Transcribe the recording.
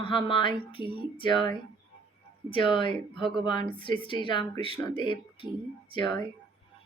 মহামাই কি জয়, জয় ভগবান শ্রী শ্রী রামকৃষ্ণ দেব কি জয়।